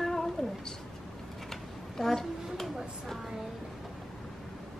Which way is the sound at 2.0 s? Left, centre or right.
Centre.